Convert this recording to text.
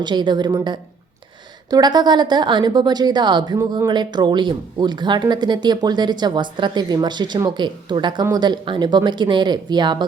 ചെയ്തവരുമുണ്ട്. തുടക്കകാലത്ത് അനുപമ ചെയ്ത അഭിമുഖങ്ങളെ ട്രോളിയും ഉദ്ഘാടനത്തിനെത്തിയപ്പോൾ ധരിച്ച വസ്ത്രത്തെ വിമർശിച്ചുമൊക്കെ തുടക്കം മുതൽ അനുപമയ്ക്ക് നേരെ വ്യാപക.